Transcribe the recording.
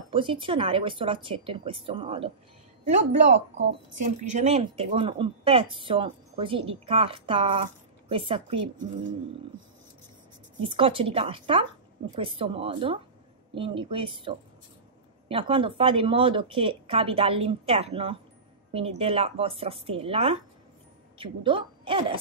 Posizionare questo laccetto in questo modo. Lo blocco semplicemente con un pezzo così di carta, questa qui, di scotch di carta, in questo modo. Quindi questo, mi raccomando, fate in modo che capita all'interno quindi della vostra stella. Chiudo e adesso.